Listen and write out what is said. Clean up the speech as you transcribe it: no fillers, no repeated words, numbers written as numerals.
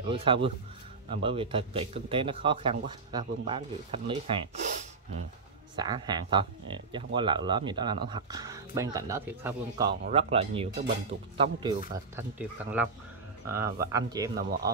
Với Kha Vương, bởi vì thời kỳ kinh tế nó khó khăn quá, Kha Vương bán việc thanh lý hàng, xả hàng thôi, chứ không có lợi lớn gì đó là nó thật. Bên cạnh đó thì Kha Vương còn rất là nhiều cái bình thuộc Tống Triều và Thanh Triều Càn Long, và anh chị em nào mà.